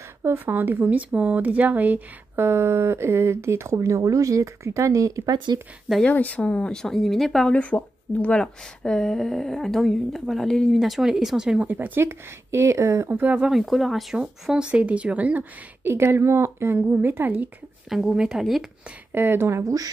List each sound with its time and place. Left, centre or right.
0.2 s a woman's voice: right
2.4 s speech: right
5.3 s speech: right
6.0 s speech: centre
7.5 s speech: centre
11.6 s a woman's voice: right
12.0 s speech: right
13.1 s a woman's voice: right
13.5 s a woman's voice: centre; by 17.5 s right
17.8 s speech: centre
19.1 s speech: right